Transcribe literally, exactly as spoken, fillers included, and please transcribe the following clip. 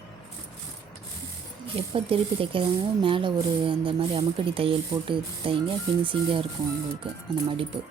எப்போ திருப்பி தைக்கிறதாலும் மேலே ஒரு அந்த மாதிரி அமுக்கடி தையல் போட்டு தைங்க, ஃபினிஷிங்காக இருக்கும் உங்களுக்கு அந்த மடிப்பு.